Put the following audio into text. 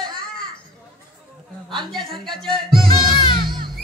आमच्या सारख्याचे.